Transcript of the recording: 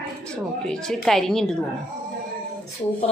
ഇച്ചിരി മുക്കി ഇച്ചിരി കരിഞ്ഞിട്ടുണ്ട് തോന്നുന്നു. സൂപ്പർ.